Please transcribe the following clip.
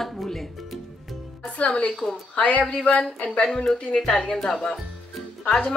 मत भूलें। अस्सलाम वालेकुम, hi everyone and benvenuti in Italian Dhaba. आज।